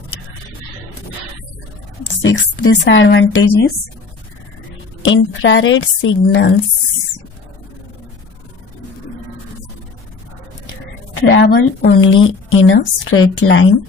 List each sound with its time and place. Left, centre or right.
2.2 s speech: left
5.0 s a woman's voice: left
11.3 s a woman's voice: left